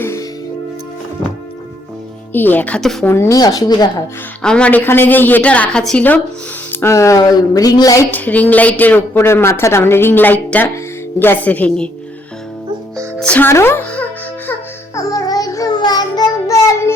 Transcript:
এই এক হাতে ফোন নিয়ে অসুবিধা হয় আমার। এখানে যে ইয়েটা রাখা ছিল, ring light, ring লাইটের উপরে মাথাটা, মানে রিং লাইটটা গেছে ভেঙে। ছাড়ো। আমার ওই যে।